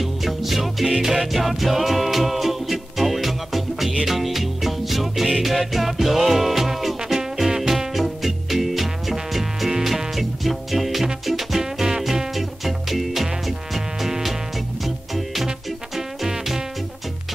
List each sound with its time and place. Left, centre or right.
0.0 s music: centre
7.9 s music: centre